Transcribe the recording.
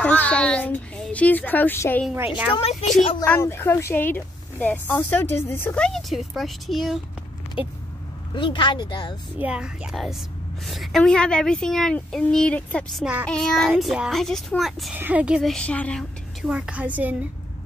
Crocheting. She's crocheting right now. Show my face She a little bit. Crocheted this. Also, does this look like a toothbrush to you? It kind of does. Yeah, it does. And we have everything I need except snacks. And I just want to give a shout out to our cousin.